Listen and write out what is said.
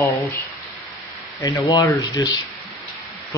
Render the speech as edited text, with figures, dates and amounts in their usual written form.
Walls, and the water's just.